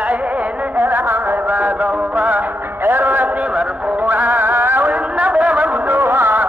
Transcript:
عين ارحم عباد الله، الراس مرفوعة والنبرة ممنوعة.